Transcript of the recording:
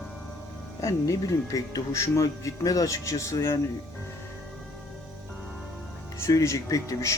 Yani ne bileyim, pek de hoşuma gitmedi açıkçası, yani söyleyecek pek de bir şey.